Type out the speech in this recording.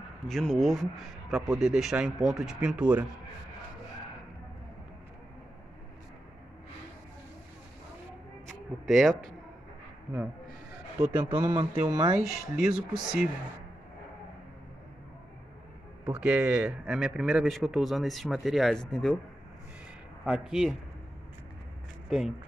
de novo para poder deixar em ponto de pintura. O teto, não. Tô tentando manter o mais liso possível, porque é a minha primeira vez que eu tô usando esses materiais, entendeu? Aqui tem.